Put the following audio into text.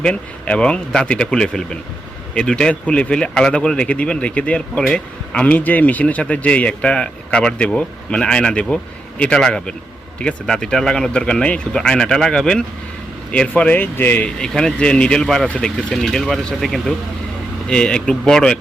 এবং দাঁতিটা খুলে ফেলবেন। এই দুইটা খুলে ফেলে আলাদা করে রেখে দিবেন। রেখে দেওয়ার পরে আমি যে মেশিনের সাথে যে একটা কাভার দেবো, মানে আয়না দেবো, এটা লাগাবেন, ঠিক আছে? দাঁতিটা লাগানোর দরকার নাই, শুধু আয়নাটা লাগাবেন। এরপরে যে এখানে যে নিডেল বার আছে দেখতেছেন, নিডেল বারের সাথে কিন্তু একটু বড়।